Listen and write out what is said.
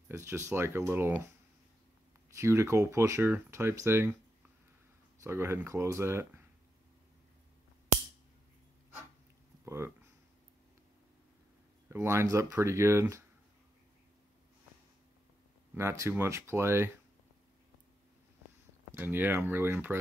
It's just like a little cuticle pusher type thing. So I'll go ahead and close that. But it lines up pretty good. Not too much play. And yeah, I'm really impressed.